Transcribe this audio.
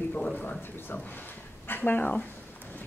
People have gone through, so. Wow.